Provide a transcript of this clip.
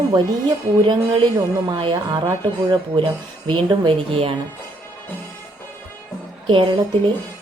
വലിയ പൂരങ്ങളിലൊന്നുമായ ആറാട്ടുപുഴ പൂരം വീണ്ടും വരികയാണ്. കേരളത്തിലെ